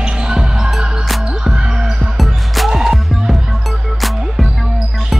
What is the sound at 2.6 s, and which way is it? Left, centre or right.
Music, centre.